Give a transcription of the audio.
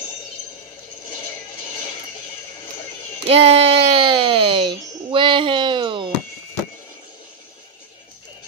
Yay! Woohoo!